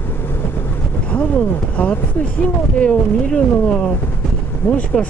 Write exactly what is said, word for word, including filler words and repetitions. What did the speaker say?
多分初日の出を見るのはもしか。